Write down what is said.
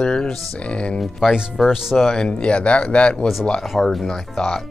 And vice versa. And yeah, that was a lot harder than I thought.